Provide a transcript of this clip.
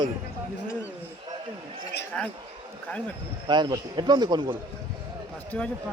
కాయని బట్టి ఎట్లా ఉంది కొనుగోలు? ఫస్ట్.